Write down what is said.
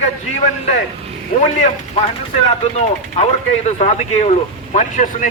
ജീവന്റെ മൂല്യം മനസ്സിലാക്കുന്നു, അവർക്കേ ഇത് സാധിക്കുകയുള്ളൂ. മനുഷ്യ സ്നേഹ.